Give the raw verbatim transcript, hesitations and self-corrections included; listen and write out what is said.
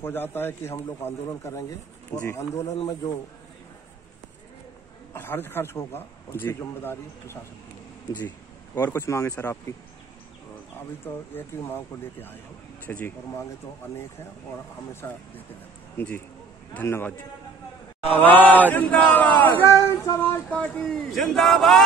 हो जाता है कि हम लोग आंदोलन करेंगे और आंदोलन में जो खर्च खर्च होगा उसकी जिम्मेदारी प्रशासन की होगी। जी, और कुछ मांगे सर आपकी? अभी तो एक ही मांग को लेके आए हैं। अच्छा जी। और मांगे तो अनेक हैं और हमेशा देते रहते हैं। जी, धन्यवाद जी। जिंदाबाद, समाज पार्टी जिंदाबाद।